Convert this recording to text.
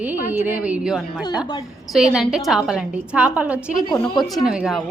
ఇదే వీడియో అనమాట. సో ఇదంటే చేపలండి. చేపలు వచ్చి ఇవి కొనుక్కొచ్చినవి కావు.